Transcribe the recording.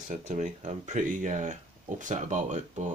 Said to me. I'm pretty upset about it, but.